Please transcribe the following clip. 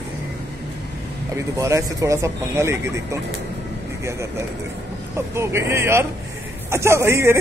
अभी दोबारा इससे थोड़ा सा पंगा लेके देखता हूँ ये क्या करता है। अब तो हो गई है यार। अच्छा भाई मेरे।